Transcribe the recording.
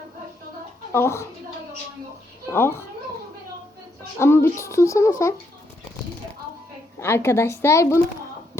Oh. Oh. Ama bir tutunsana sen. Arkadaşlar bunu.